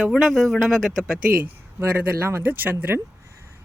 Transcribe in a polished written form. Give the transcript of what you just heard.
உணவு உணவகத்தை பற்றி வர்றதெல்லாம் வந்து சந்திரன்.